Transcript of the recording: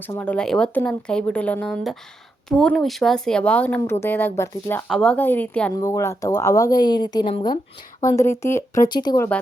ಮಾಡೋಲ್ಲ, ಯಾವತ್ತೂ ನನ್ನ ಕೈ ಬಿಡೋಲ್ಲ ಅನ್ನೋ ಒಂದು ಪೂರ್ಣ ವಿಶ್ವಾಸ ಯಾವಾಗ ನಮ್ಮ ಹೃದಯದಾಗ ಬರ್ತೈತಲ್ಲ, ಅವಾಗ ಈ ರೀತಿ ಅನುಭವಗಳಾಗ್ತವೆ. ಅವಾಗ ಈ ರೀತಿ ನಮ್ಗೆ ಒಂದು ರೀತಿ ಪ್ರಚಿತಿಗಳು.